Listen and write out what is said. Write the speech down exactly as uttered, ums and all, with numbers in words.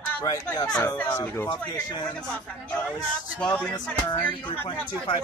Right, yeah, so All right, um, super cool. qualifications, uh, at least twelve units earned, three point two five.